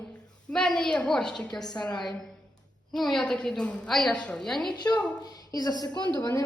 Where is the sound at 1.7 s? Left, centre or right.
Centre.